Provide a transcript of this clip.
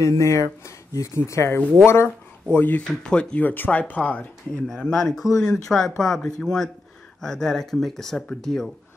In there, you can carry water, or you can put your tripod in that. I'm not including the tripod, but if you want that, I can make a separate deal.